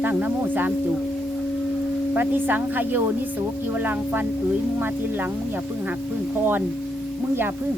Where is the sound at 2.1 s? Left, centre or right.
Right.